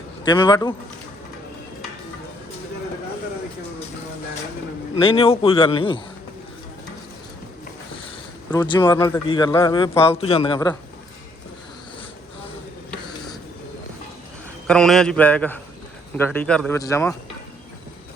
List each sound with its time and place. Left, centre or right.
0.3 s speech: centre
4.9 s speech: centre
8.4 s speech: centre
14.7 s speech: centre